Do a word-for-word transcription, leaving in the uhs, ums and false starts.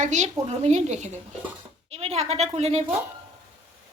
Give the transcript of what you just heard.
দিয়ে পনেরো মিনিট রেখে দেবো। এবার ঢাকাটা খুলে নেব।